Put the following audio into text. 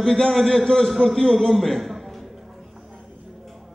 Capitano e direttore sportivo con me.